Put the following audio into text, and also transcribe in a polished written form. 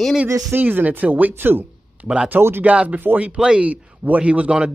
any this season until week 2. But I told you guys before he played what he was going to